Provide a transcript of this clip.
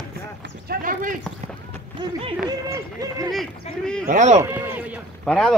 Parado. Parado.